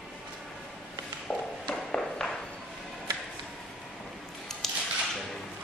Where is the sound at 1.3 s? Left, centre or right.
Centre.